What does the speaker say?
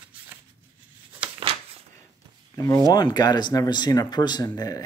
Number one, God has never seen a person that